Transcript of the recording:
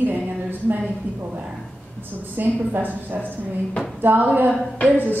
And there's many people there. And so the same professor says to me, Dahlia, there's a